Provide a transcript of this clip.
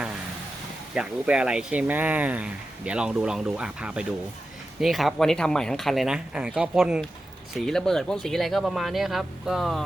อยากรู้ไปอะไรใช่ไหม เดี๋ยวลองดูลองดูอ่ะพาไปดู นี่ครับ วันนี้ทำใหม่ทั้งคันเลยนะก็พ่นสีระเบิดพ่นสีอะไรก็ประมาณเนี้ยครับ ก็